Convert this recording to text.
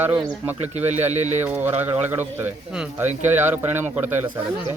ಯಾರು ಮಕ್ಳು ಕಿವಿಯಲ್ಲಿ ಅಲ್ಲಿ ಇಲ್ಲಿ ಒಳಗಡೆ ಒಳಗಡೆ ಹೋಗ್ತವೆ. ಅದನ್ನ ಕೇಳಿದ್ರೆ ಯಾರು ಪರಿಣಾಮ ಕೊಡ್ತಾ ಇಲ್ಲ ಸರ್ ಅದಕ್ಕೆ.